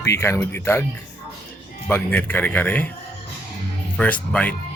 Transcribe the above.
Pikan with itag, bagnet kare-kare. First bite.